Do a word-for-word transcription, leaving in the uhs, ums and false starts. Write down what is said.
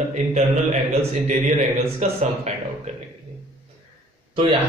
Internal angles, interior angles का sum find out करने के लिए। तो यहाँ।